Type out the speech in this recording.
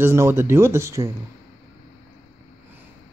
Doesn't know what to do with the string.